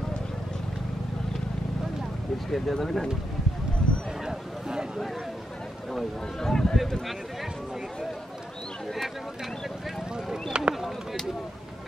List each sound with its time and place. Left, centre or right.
2.5 s speech: centre
4.2 s a sound: centre
6.4 s speech: centre
10.5 s speech: right